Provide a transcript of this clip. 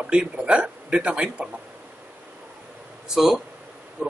அப்படின்றத டிட்டர்மைன் பண்ணும். ஸோ ஒரு